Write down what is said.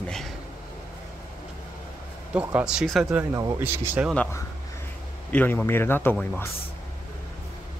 ね。どこかシーサイドライナーを意識したような色にも見えるなと思います。